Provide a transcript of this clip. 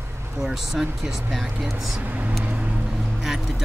Or Sunkist packets at the